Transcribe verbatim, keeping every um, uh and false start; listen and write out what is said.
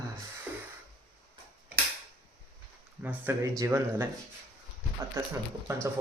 मस्त काही जेवण झालंय. आत्ताच माझ्या पप्पांचा फोन.